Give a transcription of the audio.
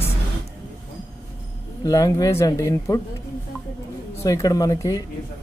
Language and input. So ఇక్కడ మనకి